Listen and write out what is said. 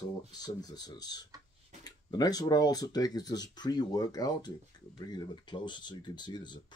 Synthesis. The next one I also take is this pre-workout. Bring it a bit closer so you can see there's a